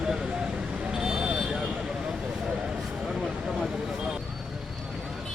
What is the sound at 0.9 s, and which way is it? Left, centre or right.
Vehicle, centre.